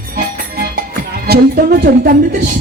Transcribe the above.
Chaitanya চরিতামৃতের।